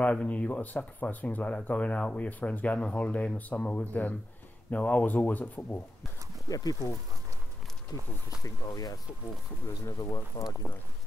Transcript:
Driving you, you've got to sacrifice things like that, going out with your friends, going on holiday in the summer with them. You know, I was always at football. Yeah, people just think, oh yeah, footballers never work hard, you know.